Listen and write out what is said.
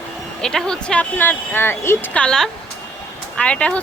এটা হচ্ছে আপনার ইট কালার, আর এটা হচ্ছে।